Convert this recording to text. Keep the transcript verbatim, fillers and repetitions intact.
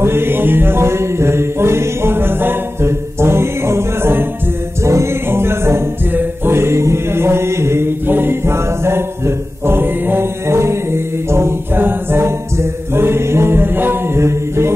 Dreh die Kassette, dreh die Kassette, dreh die Kassette, dreh die Kassette, dreh die Kassette.